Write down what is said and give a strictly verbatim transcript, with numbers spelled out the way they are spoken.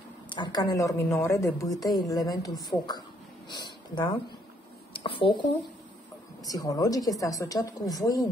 Arcanelor minore de bâte, elementul foc. Da? Focul psihologic este asociat cu voința.